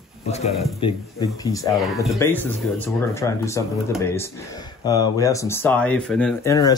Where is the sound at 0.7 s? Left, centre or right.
Centre.